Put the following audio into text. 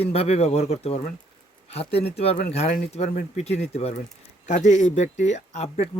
তিনভাবে ব্যবহার করতে পারবেন, হাতে নিতে পারবেন, ঘাড়ে নিতে পারবেন, পিঠে নিতে পারবেন। কাজে এই ব্যাগটি আপডেট।